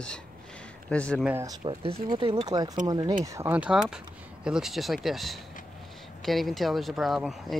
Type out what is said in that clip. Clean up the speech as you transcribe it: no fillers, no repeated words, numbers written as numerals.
This is a mess, but this is what they look like from underneath. On top, it looks just like this. Can't even tell there's a problem.